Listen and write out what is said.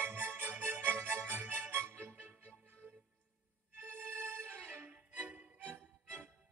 (no speech)